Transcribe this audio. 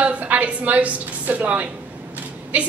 Love at its most sublime. This